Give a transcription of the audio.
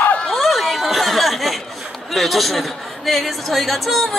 오, 예, 감사합니다. 네. 네, 좋습니다. 네, 그래서 저희가 처음을.